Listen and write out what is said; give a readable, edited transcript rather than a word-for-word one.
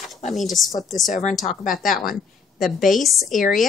Let me just flip this over and talk about that one. The base area.